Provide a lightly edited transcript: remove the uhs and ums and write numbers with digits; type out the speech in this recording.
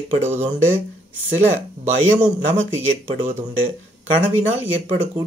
ஏற்படுவதுண்டு, சில பயமும் நமக்கு ஏற்படுவதுண்டு. கனவினால் ஏற்படக்கூடிய